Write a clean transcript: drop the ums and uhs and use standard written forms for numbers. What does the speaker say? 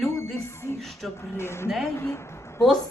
Люди всі, що при неї.